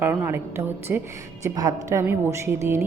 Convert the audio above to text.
কারণ আরেকটা হচ্ছে যে ভাতটা আমি বসিয়ে দিইনি।